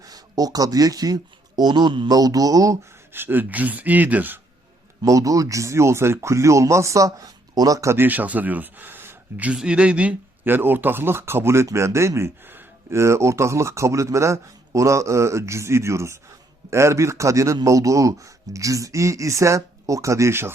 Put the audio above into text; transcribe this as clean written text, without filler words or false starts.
O kadiye ki onun mevduu cüz'idir. Mevduu cüz'i olsa, yani külli olmazsa ona kadiye şahsiye diyoruz. Cüz'i neydi? Yani ortaklık kabul etmeyen değil mi? Ortaklık kabul etmene ona cüz'i diyoruz. Eğer bir kadiyenin mevduu cüz'i ise o kadiye şahsiye.